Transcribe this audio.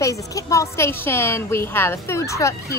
Phases kickball station. We have a food truck here.